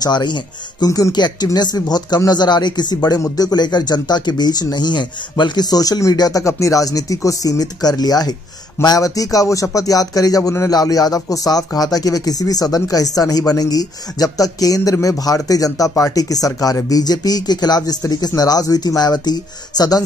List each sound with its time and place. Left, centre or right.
0.0 s speech: left
3.3 s speech: left
6.1 s speech: left
6.4 s speech: left
8.8 s speech: left